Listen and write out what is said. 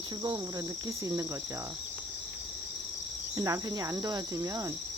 즐거움으로 느낄 수 있는 거죠. 남편이 안 도와주면.